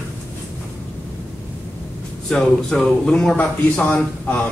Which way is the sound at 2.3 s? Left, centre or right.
Centre.